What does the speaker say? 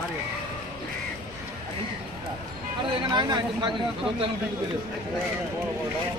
আরে এখানে আয় না,।